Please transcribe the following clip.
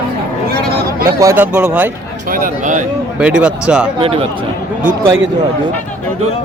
এটা কয় দাঁত বড় ভাই? ছয় দাঁত ভাই। বেটি বাচ্চা? বেটি বাচ্চা। দুধ কয় কেজি হয় দুধ? দুধ।